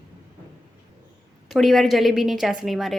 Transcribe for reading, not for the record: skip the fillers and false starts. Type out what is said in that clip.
થોડીવાર જલેબીની ચાસણીમાં.